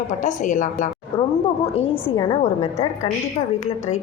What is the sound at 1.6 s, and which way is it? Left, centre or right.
Speech, left.